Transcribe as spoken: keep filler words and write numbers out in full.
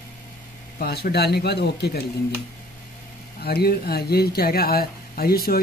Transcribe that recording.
Password डालने के बाद ओके कर देंगे। Are you, ये क्या है, are you sure?